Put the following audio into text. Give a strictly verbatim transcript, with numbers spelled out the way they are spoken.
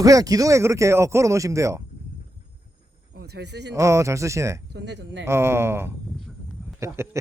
그냥 기둥에 그렇게 어, 걸어 놓으시면 돼요. 어, 잘 쓰신다. 어, 잘 쓰시네. 좋네, 좋네. 어.